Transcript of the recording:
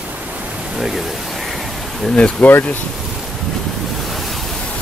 Look at this. Isn't this gorgeous?